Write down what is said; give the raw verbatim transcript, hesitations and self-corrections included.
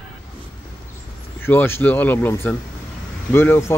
Şu haşlığı al ablam sen. Böyle ufak.